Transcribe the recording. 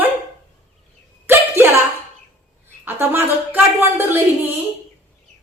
Cut केला. आता माझं काटवाण धरलं हिनी.